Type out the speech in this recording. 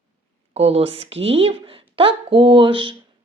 Колосків також.